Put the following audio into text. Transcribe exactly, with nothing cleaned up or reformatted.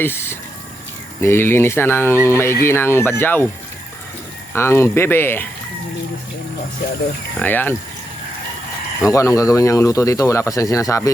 Guys, nililinis na ng maigi ng badyaw ang bebe. Ayan. Ewan ko anong gagawin niyang luto dito. Wala pa siyang sinasabi.